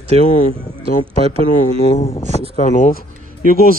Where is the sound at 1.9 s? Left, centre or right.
Left.